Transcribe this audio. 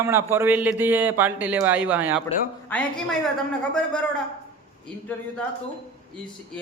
હમણાં four wheel લીધી છે, પાર્ટી લેવા આવ્યા અહીંયા આપણે હો. અહીંયા કેમ આવ્યા તમને ખબર? બરોડા ઇન્ટરવ્યુ તો હતું. ઈ.